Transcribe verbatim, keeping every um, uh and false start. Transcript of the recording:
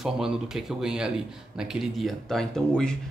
Informando do que é que eu ganhei ali naquele dia, tá? Então hoje